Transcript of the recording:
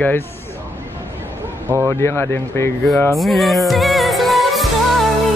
Guys. Oh, dia nggak ada yang pegang ya.